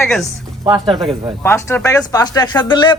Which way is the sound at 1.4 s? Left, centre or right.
Centre.